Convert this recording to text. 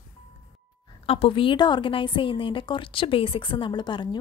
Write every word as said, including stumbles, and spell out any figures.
അപ്പോൾ വീട് ഓർഗനൈസ് ചെയ്യുന്നതിന്റെ കുറച്ച് ബേസിക്സ് നമ്മൾ പറഞ്ഞു.